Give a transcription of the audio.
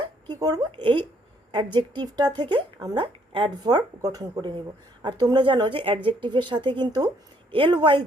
কি করব? এই অ্যাডজেক্টিভটা থেকে আমরা অ্যাডভার্ব গঠন করে নিব। আর তোমরা জানো যে অ্যাডজেক্টিভের সাথে কিন্তু ly।